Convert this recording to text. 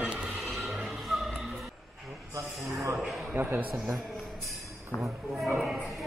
Yeah, okay, let's head down. Come on.